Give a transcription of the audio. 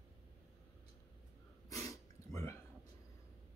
But.